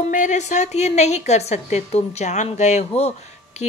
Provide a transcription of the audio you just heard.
मेरे साथ ये नहीं कर सकते। तुम जान गए हो कि।